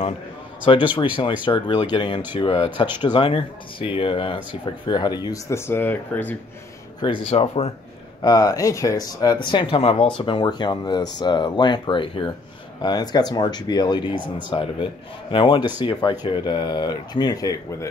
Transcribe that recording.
So I just recently started really getting into TouchDesigner to see if I can figure out how to use this crazy, crazy software. In any case, at the same time, I've also been working on this lamp right here. It's got some RGB LEDs inside of it, and I wanted to see if I could communicate with it.